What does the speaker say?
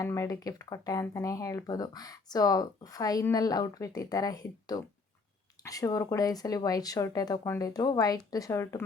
ಮಾಡಿ ಗಿಫ್ಟ್ ಕೊಟ್ಟೆ ಅಂತಲೇ ಹೇಳ್ಬೋದು. So final outfit ಈ ಥರ ಇತ್ತು. ಶಿವರು ಕೂಡ ಈ ಸಲ ವೈಟ್ ಶರ್ಟೇ ತೊಗೊಂಡಿದ್ರು. White shirt.